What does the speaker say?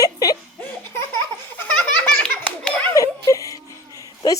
Tab